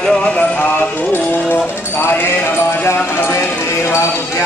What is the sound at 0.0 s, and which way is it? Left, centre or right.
Music, centre.